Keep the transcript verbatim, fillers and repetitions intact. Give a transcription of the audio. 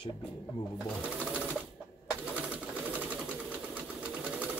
Should be movable.